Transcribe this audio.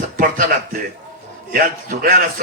तत्परता लागते. या सगळ्या रस्त्या.